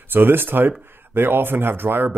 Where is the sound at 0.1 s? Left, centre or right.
Right.